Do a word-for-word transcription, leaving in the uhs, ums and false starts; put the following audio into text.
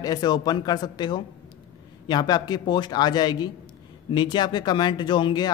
ऐसे ओपन कर सकते हो। यहाँ पे आपकी पोस्ट आ जाएगी। नीचे आपके कमेंट जो होंगे।